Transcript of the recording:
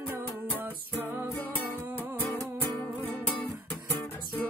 Know I struggle. I struggle.